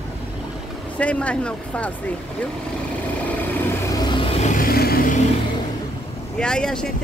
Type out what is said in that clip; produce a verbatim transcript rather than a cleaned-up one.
Sei mais não o que fazer, viu? E aí a gente